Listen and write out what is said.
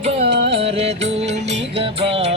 ಬಾರದು ಮಿಗಬಾರದು.